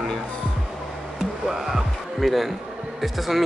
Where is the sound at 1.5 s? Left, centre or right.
Centre.